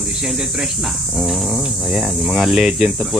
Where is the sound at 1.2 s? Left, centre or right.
Centre.